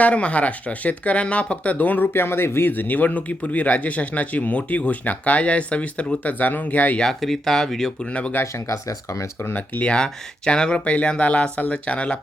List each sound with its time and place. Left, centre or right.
0.0 s speech: left
2.1 s speech: left
7.0 s speech: centre
7.9 s speech: left
8.5 s speech: left
9.4 s speech: left
9.8 s speech: centre